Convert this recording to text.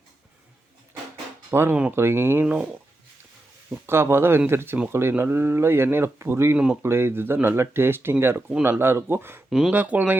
பாருங்கள் மக்களே, இன்னும் முக்கால் பதம் வெந்துருச்சு மக்களே. நல்லா எண்ணெயில் பொரியணும் மக்களே. இதுதான் நல்லா டேஸ்டிங்காக இருக்கும், நல்லாயிருக்கும். உங்கள் குழந்தைங்க.